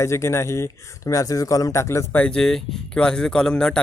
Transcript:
पाहिजे की नाही, तुम्ही RCC column टाकलंच पाहिजे किंवा RCC column न टाक.